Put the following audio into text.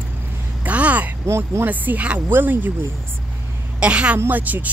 God want to see how willing you is and how much you